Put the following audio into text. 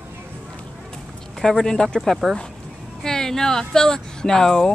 Covered in Dr. Pepper. Hey, no, I fell. No.